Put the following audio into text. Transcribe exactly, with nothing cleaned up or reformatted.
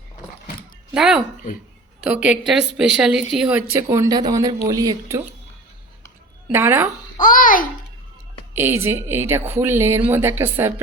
দাঁড়াও। তো কেকটার স্পেশালিটি হচ্ছে কোনটা তোমাদের বলি একটু, দাঁড়াও। ওই। এই যে এইটা খুললে এর মধ্যে একটা সারপ্রাইজ।